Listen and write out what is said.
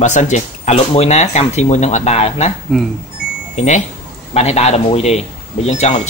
បើសិនជាអាលុតមួយណាកម្មវិធីមួយនឹងអត់ដើរណាឃើញទេបានឲ្យដើរតែមួយទេបើយើងចង់ឲ្យ។